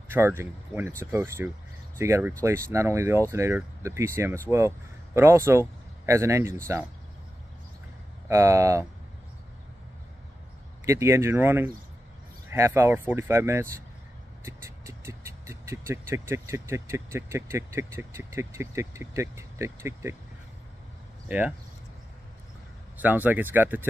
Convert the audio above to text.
Charging when it's supposed to. So you got to replace not only the alternator, the PCM as well, but also has an engine sound. Get the engine running, half hour, 45 minutes. Tick, tick, tick, tick, tick, tick, tick, tick, tick, tick, tick, tick, tick, tick, tick, tick, tick, tick, tick, tick, tick, tick, tick, tick, tick, tick, tick. Yeah. Sounds like it's got the